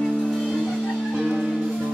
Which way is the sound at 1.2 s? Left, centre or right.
Centre.